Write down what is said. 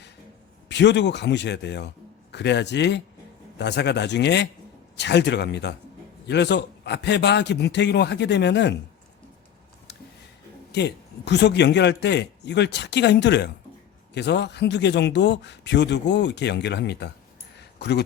비워두고 감으셔야 돼요. 그래야지 나사가 나중에 잘 들어갑니다. 예를 들어서 앞에 막 이렇게 뭉태기로 하게 되면은 이렇게 부속이 연결할 때 이걸 찾기가 힘들어요. 그래서 한두 개 정도 비워두고 이렇게 연결을 합니다. 그리고